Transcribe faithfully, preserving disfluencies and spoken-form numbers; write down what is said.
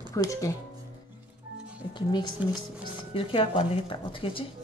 보여줄게. 이렇게 mix, mix, mix. 이렇게 해갖고 안 되겠다. 어떻게 했지?